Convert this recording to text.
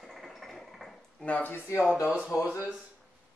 Now if you see all those hoses,